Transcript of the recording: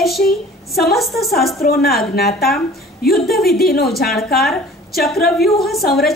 સમસ્ત શાસ્ત્રોના જ્ઞાતા, યુદ્ધ વિધિનો જાણકાર, ચક્રવ્યૂહ સંરચના.